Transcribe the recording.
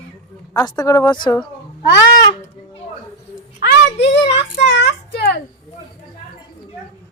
আস্তে করে বসো। হ্যাঁ, আরে দিদি রাস্তায় আসছে।